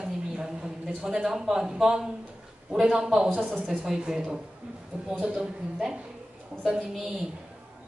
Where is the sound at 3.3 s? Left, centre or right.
Right.